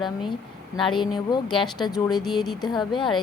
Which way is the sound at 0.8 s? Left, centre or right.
Centre.